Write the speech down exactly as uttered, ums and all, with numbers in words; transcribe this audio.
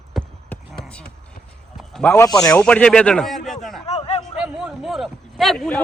બાવા પર રહેવું પડશે બે જણા. એ.